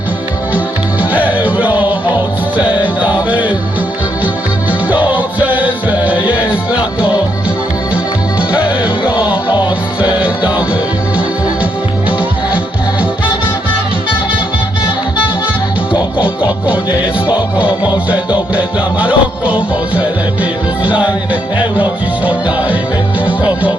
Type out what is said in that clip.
Euro odsprzedamy. Dobrze, że jest lato. Euro odsprzedamy. Koko, koko nie jest spoko, może dobre dla Maroko, może lepiej uznajmy, euro dziś oddajmy. Koko,